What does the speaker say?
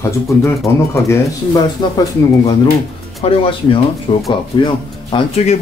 가족분들 넉넉하게 신발 수납할 수 있는 공간으로 활용하시면 좋을 것 같고요. 안쪽에